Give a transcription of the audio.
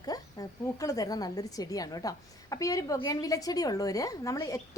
പൂക്കൾ തരുന്ന നല്ലൊരു ചെടിയാണ് കേട്ടോ. അപ്പോൾ ഈ ഒരു ബൊഗൈൻവില്ല ചെടി ഉള്ളവർ നമ്മൾ ഏറ്റവും